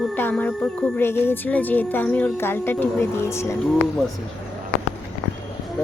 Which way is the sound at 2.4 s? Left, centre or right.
Left.